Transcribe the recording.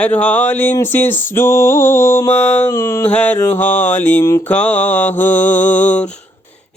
Her halim sis duman, her halim kahır.